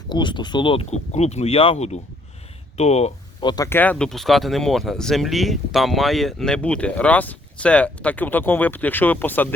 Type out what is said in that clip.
Вкусну, солодку, крупну ягоду, то отаке допускати не можна. Землі там має не бути. Раз, це в такому випадку, якщо ви посадили.